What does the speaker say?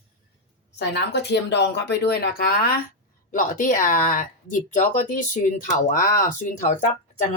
ใส่น้ำกระเทียมดองเข้าไปด้วยนะคะ 落啲醃咗嗰啲蒜頭啊，蒜頭汁淨。